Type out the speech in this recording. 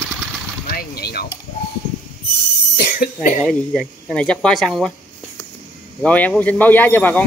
Máy nhạy nổ. Cái này là cái gì vậy? Cái này chắc khóa xăng quá. Rồi em cũng xin báo giá cho bà con.